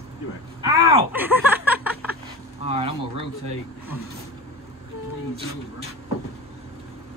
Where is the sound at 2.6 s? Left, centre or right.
Centre.